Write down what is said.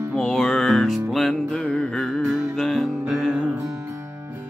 More splendor than them.